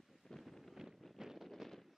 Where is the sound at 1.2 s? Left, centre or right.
Centre.